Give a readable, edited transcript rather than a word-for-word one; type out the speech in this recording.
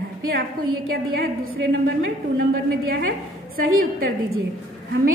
फिर आपको ये क्या दिया है दूसरे नंबर में, 2 नंबर में दिया है, सही उत्तर दीजिए। हमें।